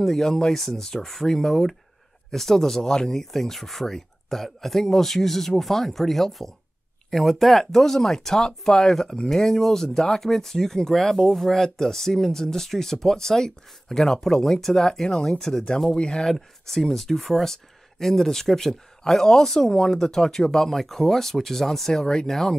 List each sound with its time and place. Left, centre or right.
0.0 s speech: centre
16.3 s speech: centre
22.0 s speech: centre
22.3 s speech: centre